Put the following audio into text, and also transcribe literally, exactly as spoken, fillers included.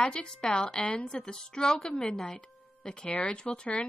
Magic spell ends at the stroke of midnight. The carriage will turn.